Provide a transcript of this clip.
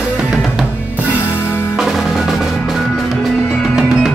(no speech)